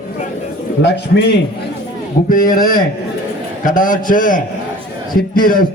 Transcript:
Lakshmi Kubera கடாட்ச சித்திரஸ்து.